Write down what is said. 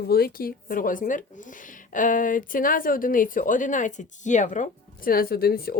Великий розмір. Ціна за одиницю 11 євро. Ціна за одиницю.